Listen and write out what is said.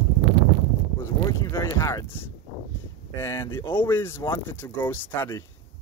Was working very hard, and he always wanted to go study.